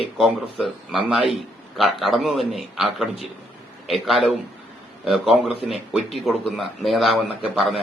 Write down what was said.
കോൺഗ്രസ് നന്നായി കടന്നു തന്നെ ആക്രമിച്ചിരുന്നു. എക്കാലവും കോൺഗ്രസിനെ ഒറ്റിക്കൊടുക്കുന്ന നേതാവെന്നൊക്കെ പറഞ്ഞ്.